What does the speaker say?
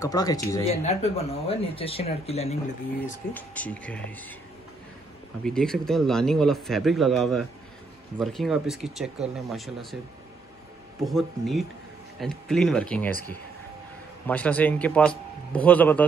कपड़ा क्या चीज़ है? ये नेट पे बना हुआ है, नीचे शिनर की लाइनिंग लगी हुई है इसकी। ठीक है, अभी देख सकते हैं लाइनिंग वाला फैब्रिक लगा हुआ है। वर्किंग आप इसकी चेक कर लें, माशाल्लाह से बहुत neat and clean working है इसकी। माशाल्लाह से इनके पास बहुत ज़बरदस्त।